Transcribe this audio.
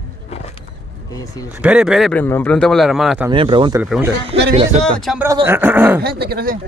Espere, espere, preguntemos a las hermanas también, pregúntele, pregúntele. Permiso, chambroso. Gente, quiero decir.